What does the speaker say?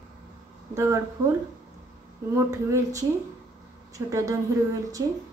दगडफूल, मोठी वेलची, छोट्या दोन हिरवी वेलची.